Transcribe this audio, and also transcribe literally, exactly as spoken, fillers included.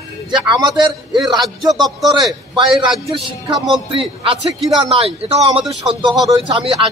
যে আমাদের এই রাজ্য দপ্তরে বা এই রাজ্যের শিক্ষামন্ত্রী আছে কিনা নাই, এটাও আমাদের সন্দেহ রয়েছে। আমি।